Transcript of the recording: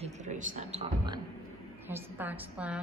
You could reach that top one. Here's the backsplash.